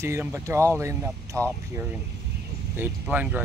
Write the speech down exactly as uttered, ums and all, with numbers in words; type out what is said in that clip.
See them, but they're all in up top here, and they blend right.